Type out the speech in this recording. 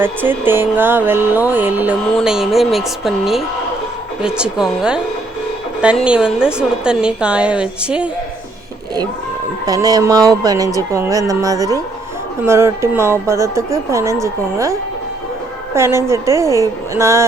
வச்சு தேங்காய், வெல்லம், எள் மூணையுமே மிக்ஸ் பண்ணி வச்சுக்கோங்க. தண்ணி வந்து சுடு தண்ணி காய வச்சு மாவு பிணைஞ்சிக்கோங்க. இந்த மாதிரி நம்ம ரொட்டி மாவு பதத்துக்கு பிணைஞ்சிக்கோங்க. பிணைஞ்சிட்டு நான்